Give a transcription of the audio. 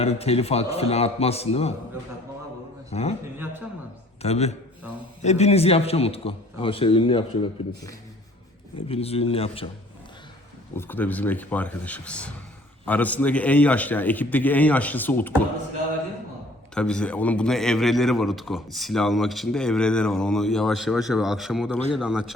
Telif hakkı falan atmazsın, değil mi? Yok, atmam abi, olur mu? Ha? Ünlü yapacak mı abi? Tabii. Tamam. Hepinizi yapacağım Utku. Ama şey, ünlü yapacağım hepinizi. Hepinizi ünlü yapacağım. Utku da bizim ekip arkadaşımız. Arasındaki en yaşlı, yani ekipteki en yaşlısı Utku. Bana silah verecek mi abi? Tabii onun buna evreleri var Utku. Silah almak için de evreleri var. Onu yavaş yavaş yavaş akşam odama gel, anlatacağım.